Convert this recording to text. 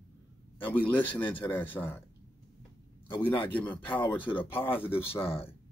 And we listening to that side. And we not giving power to the positive side.